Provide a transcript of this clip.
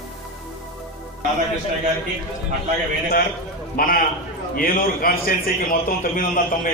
రాధాకృష్ణ గారికి, అట్లాగే వేణు సార్, మన ఏలూరు కాన్స్టిట్యున్సీకి మొత్తం 990.